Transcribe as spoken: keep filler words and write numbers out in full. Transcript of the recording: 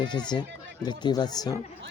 রেখেছে, দেখতেই পাচ্ছ।